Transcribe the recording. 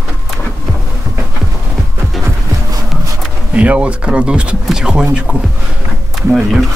Я вот крадусь тут потихонечку наверх.